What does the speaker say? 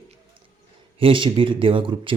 हे शिबिर देवा ग्रुपचे.